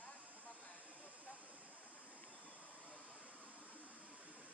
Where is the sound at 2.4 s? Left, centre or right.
Left.